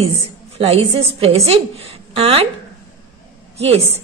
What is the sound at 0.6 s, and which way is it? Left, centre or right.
A woman's voice, right.